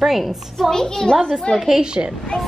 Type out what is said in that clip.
Springs. Love this location.